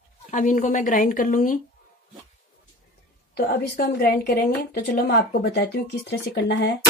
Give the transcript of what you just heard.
अब इनको मैं ग्राइंड कर लूंगी। तो अब इसको हम ग्राइंड करेंगे। तो चलो मैं आपको बताती हूँ किस तरह से करना है।